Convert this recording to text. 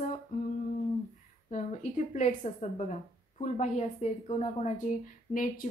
इथे प्लेट्स असतात बघा, फुलबाही असते, कोणाकोणाची नेटची.